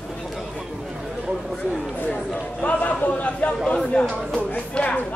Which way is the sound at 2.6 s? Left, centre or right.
Left.